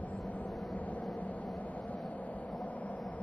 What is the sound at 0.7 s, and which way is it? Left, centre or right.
Vehicle, left.